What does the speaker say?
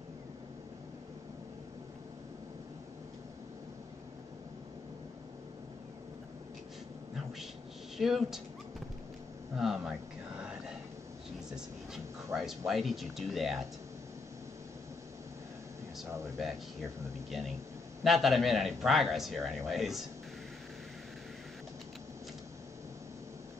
No, shoot! Oh my god. Jesus H. Christ, why did you do that? I guess all the way back here from the beginning. Not that I made any progress here anyways.